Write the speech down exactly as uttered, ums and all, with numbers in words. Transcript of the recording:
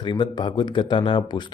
શ્રીમદ ભાગવત ગીતાના પુસ્તક.